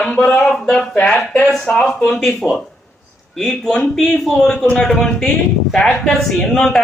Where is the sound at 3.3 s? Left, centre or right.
Centre.